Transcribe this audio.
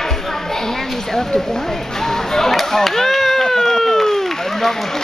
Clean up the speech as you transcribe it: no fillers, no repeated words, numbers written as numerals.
And now he's up to what? Oh, another.